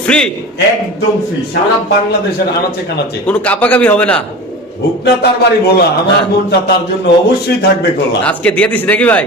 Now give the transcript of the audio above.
Free, একদম free, সারা বাংলাদেশের আনাচে কানাচে। কোনো কাপাকাপি হবে না। হুক না তার বাড়ি বলা, আমার মনটা তার জন্য অবশ্যই থাকবে খোলা। আজকে দিয়ে দিছি নাকি ভাই?